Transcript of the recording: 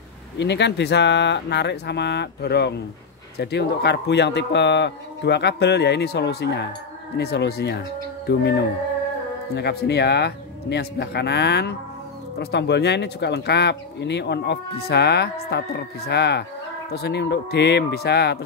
Ini kan bisa narik sama dorong. Jadi untuk karbu yang tipe dua kabel ya ini solusinya. Ini solusinya domino. Ini lengkap sini ya. Ini yang sebelah kanan. Terus tombolnya ini juga lengkap. Ini on off bisa, starter bisa. Terus ini untuk dim bisa. Terus